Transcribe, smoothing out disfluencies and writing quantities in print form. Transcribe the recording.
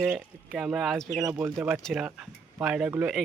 Camera আসবে কিনা বলতে পারছি না পায়রাগুলো।